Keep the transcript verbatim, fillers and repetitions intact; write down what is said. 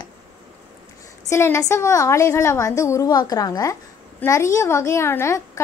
சில நெசவு ஆலைகளை வந்து உருவாக்குறாங்க. நிறைய வகையான.